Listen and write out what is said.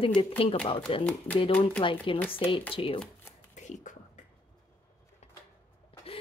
They think about and they don't like, say it to you. Peacock.